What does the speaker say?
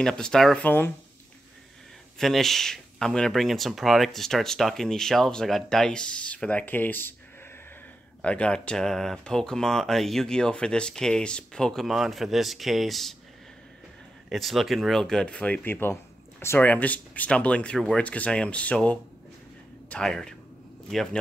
Clean up the styrofoam. Finish. I'm going to bring in some product to start stocking these shelves. I got dice for that case. I got Pokemon, Yu-Gi-Oh! For this case, Pokemon for this case. It's looking real good for you people. Sorry, I'm just stumbling through words because I am so tired. You have no